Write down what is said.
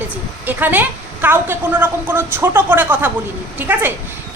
এখানে কাউকে কোনো রকম কোনো ছোট করে কথা বলিনি, ঠিক আছে?